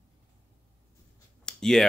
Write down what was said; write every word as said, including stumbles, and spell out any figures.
Yeah.